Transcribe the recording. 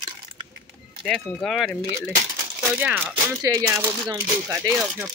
That's some garden medley. So, y'all, I'm going to tell y'all what we're going to do, because they up here.